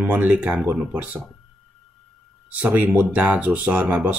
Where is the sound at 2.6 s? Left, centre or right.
Right.